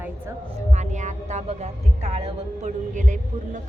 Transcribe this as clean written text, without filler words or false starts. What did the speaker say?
आणि आता बघा ते काळं पडून गेलंय पूर्ण.